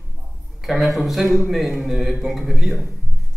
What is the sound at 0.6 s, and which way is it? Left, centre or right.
Speech, centre.